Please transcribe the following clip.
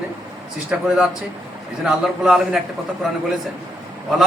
চেষ্টা করে যাচ্ছে। এই জন্য আল্লাহ রাব্বুল আলামিন একটা কথা কোরআনে বলেছেন, ওয়ালা।